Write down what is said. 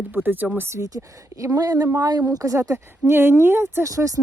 Бути в цьому світі. І ми не маємо казати: ні, ні, це щось.